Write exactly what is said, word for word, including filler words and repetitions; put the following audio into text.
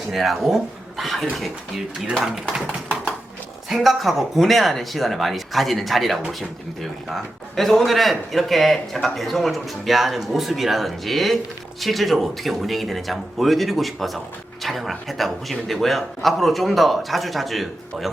지내라고 딱 이렇게 일, 일을 합니다. 생각하고 고뇌하는 시간을 많이 가지는 자리라고 보시면 됩니다, 여기가. 그래서 오늘은 이렇게 제가 배송을 좀 준비하는 모습이라든지 실질적으로 어떻게 운영이 되는지 한번 보여드리고 싶어서 촬영을 했다고 보시면 되고요. 앞으로 좀 더 자주 자주.